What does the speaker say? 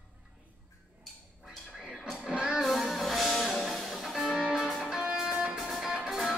(no speech)